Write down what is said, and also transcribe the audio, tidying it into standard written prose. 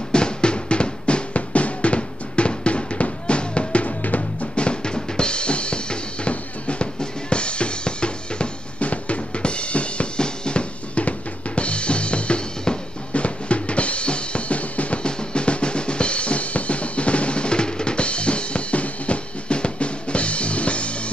(no speech)